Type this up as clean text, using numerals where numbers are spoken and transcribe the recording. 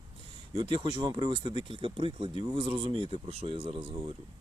І от я хочу вам привести декілька прикладів, і ви зрозумієте, про що я зараз говорю.